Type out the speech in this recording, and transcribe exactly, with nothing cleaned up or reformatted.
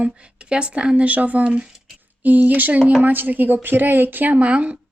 Gwiazdę anyżową. I jeżeli nie macie takiego puree jak ja mam,